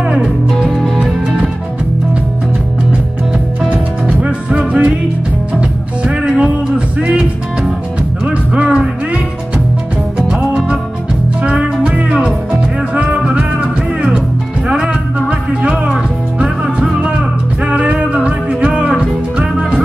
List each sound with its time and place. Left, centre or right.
0.5 s music: centre
3.6 s music: right
6.0 s music: right
8.3 s music: right
11.4 s music: right
14.9 s music: right
17.6 s music: right